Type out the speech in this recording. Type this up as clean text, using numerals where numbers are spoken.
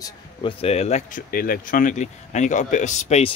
With the electronically, and you got a bit of space.